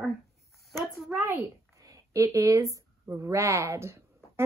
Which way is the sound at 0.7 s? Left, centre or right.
Centre.